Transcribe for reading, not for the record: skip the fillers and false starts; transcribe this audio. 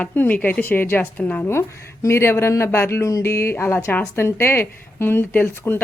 మీకైతే షేర్ చేస్తున్నాను. మీరు ఎవరన్నా బర్రెలుండి అలా చేస్తుంటే ముందు తెలుసుకుంటా.